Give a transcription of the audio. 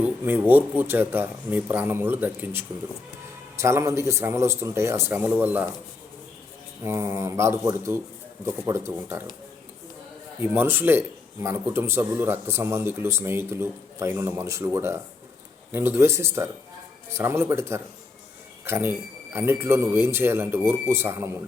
మీ ఓర్పు చేత మీ ప్రాణములను దక్కించుకుందురు. చాలామందికి శ్రమలు వస్తుంటాయి. ఆ శ్రమల వల్ల బాధపడుతూ దుఃఖపడుతూ ఉంటారు. ఈ మనుషులే మన కుటుంబ సభ్యులు, రక్త సంబంధికులు, స్నేహితులు, పైనున్న మనుషులు కూడా నిన్ను ద్వేషిస్తారు, శ్రమలు పెడతారు. కానీ అన్నిటిలో నువ్వేం చేయాలంటే ఓర్పు, సహనం ఉండాలి.